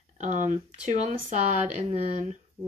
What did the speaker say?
Two on the side and then